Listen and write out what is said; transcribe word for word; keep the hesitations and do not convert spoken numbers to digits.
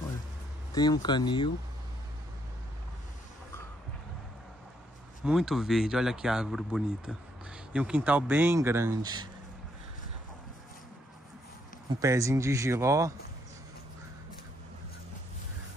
Olha, tem um canil. Muito verde, olha que árvore bonita. E um quintal bem grande. Um pezinho de jiló.